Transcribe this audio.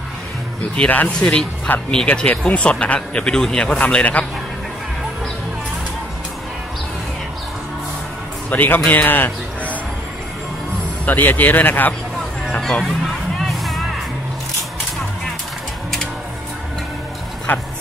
อยู่ที่ร้านสิริผัดหมี่กระเฉดกุ้งสดนะฮะเดี๋ยวไปดูเฮียเขาทำเลยนะครับ สวัสดีครับเฮีย สวัสดีอาเจด้วยนะครับครับผม ผัด